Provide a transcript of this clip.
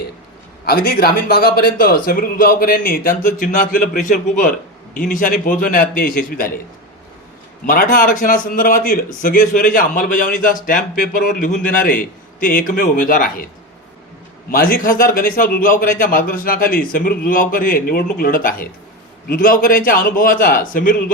अगदी ग्रामीण भागापर्यंत समीर दुधगावकर यांनी त्यांचं चिन्ह असलेलं प्रेशर कुकर ही निशाणी पोहोचवण्यात ते यशस्वी झाले. मराठा आरक्षणासंदर्भातील सगळे सोयरेच्या अंमलबजावणीचा स्टॅम्प पेपरवर लिहून देणारे ते एकमेव उमेदवार आहेत. माजी खासदार गणेशराव दुधगावकर यांच्या मार्गदर्शनाखाली समीर दुधगावकर हे निवडणूक लढत आहेत. दुधगावकर यांच्या अनुभवाचा समीर.